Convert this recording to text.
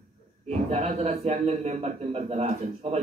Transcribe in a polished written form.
এই যারা যারা চেয়ারম্যান, মেম্বার টেম্বার যারা আছেন সবাই।